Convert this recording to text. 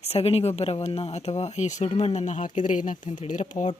ಸಗಣಿ ಗೊಬ್ಬರವನ್ನು ಅಥವಾ ಈ ಸುಡುಮಣ್ಣನ್ನು ಹಾಕಿದರೆ ಏನಾಗ್ತದೆ ಅಂತ ಹೇಳಿದರೆ ಪಾಟ್.